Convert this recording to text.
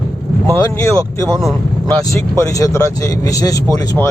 महनीय वक्ते म्हणून नाशिक परिक्षेत्राचे विशेष पोलीस.